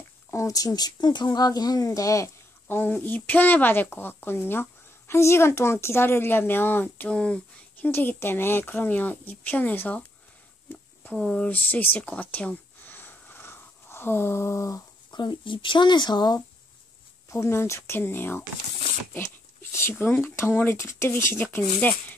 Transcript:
지금 10분 경과하긴 했는데 2편 해봐야 될 것 같거든요. 1시간 동안 기다리려면 좀 힘들기 때문에 그러면 2편에서 볼 수 있을 것 같아요. 그럼 2편에서 보면 좋겠네요. 네, 지금 덩어리들이 뜨기 시작했는데.